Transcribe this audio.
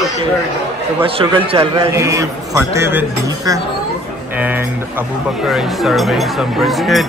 तो बस शुगल चल रहा है जी। फतेह विद बीफ है and Abu Bakr is serving some brisket.